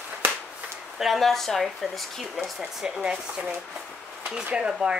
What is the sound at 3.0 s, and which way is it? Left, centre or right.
Speech, centre.